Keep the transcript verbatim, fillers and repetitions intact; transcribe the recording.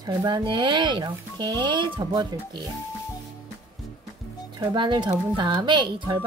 절반을 이렇게 접어줄게요. 절반을 접은 다음에 이 절반